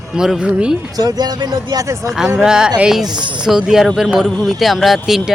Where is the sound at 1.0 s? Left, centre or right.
Right.